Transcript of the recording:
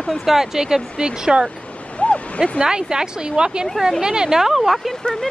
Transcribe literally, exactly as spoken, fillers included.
Jacqueline's got Jacob's big shark. It's nice, actually. You walk in for a minute. No, walk in for a minute.